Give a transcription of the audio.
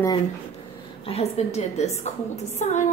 And then my husband did this cool design.